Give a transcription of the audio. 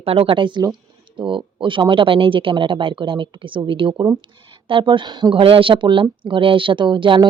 পারও কাটাইছিল। তো ওই সময়টা পাই নাই যে ক্যামেরাটা বাইর করে আমি একটু কিছু ভিডিও করুম। তারপর ঘরে আইসা পড়লাম। ঘরে আইসা তো জানো।